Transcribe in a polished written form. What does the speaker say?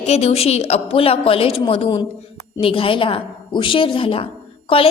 एके दिवशी अप्पूला कॉलेजमधून निघायला उशीर झाला. कॉलेज.